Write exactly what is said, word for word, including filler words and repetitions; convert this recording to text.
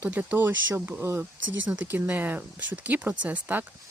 То для того, щоб е, це дійсно таки не швидкий процес, так?